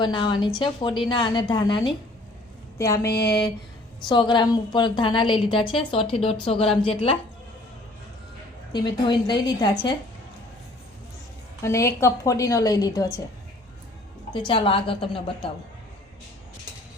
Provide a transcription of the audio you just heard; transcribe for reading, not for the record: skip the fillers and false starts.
બનાવવાની છે ફોદીના અને ધાણાની. ત્યાં મેં 100 ગ્રામ ઉપર ધાણા લઈ લીધા છે, 100થી 150 ગ્રામ જેટલા. તે મેં ધોઈને લઈ લીધા છે અને 1 કપ ફોદીનો લઈ લીધો છે. તે ચાલો આગળ તમને બતાવું.